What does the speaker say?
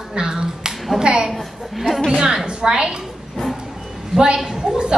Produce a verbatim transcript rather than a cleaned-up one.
Now, okay? Let's be honest, right? But who